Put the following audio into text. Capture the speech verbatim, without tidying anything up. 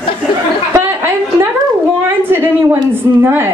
But I've never wanted anyone's nut.